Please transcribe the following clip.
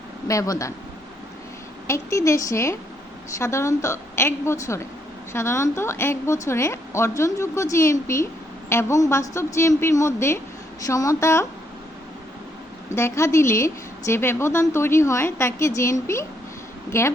ব্যবধান। একটি দেশে সাধারণত এক বছরে অর্জনযোগ্য জিএনপি এবং বাস্তব জিএনপির মধ্যে সমতা দেখা দিলে যে ব্যবধান তৈরি হয়, তাকে জিএনপি গ্যাপ।